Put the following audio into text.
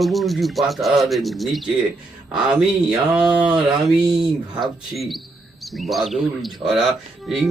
সবুজ পাতার নিচে আমি আর আমি ভাবছি, বাদল ঝরা।